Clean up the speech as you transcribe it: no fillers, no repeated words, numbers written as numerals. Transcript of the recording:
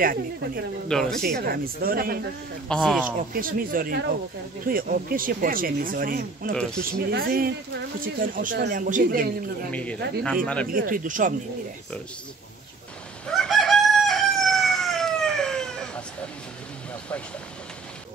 رد می‌کنیم. درست. پارچه تمیز داریم. زیرش آبکش می‌ذاریم، توی آبکش یه پارچه می‌ذاریم، اونو که توش می‌ریزیم، کوچکترین آشغالی هم باشه دیگه می‌گیره. می‌گیره. دیگه توی دوشاب نمیره. درست.